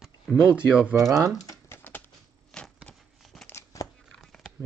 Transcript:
Multi of Varane.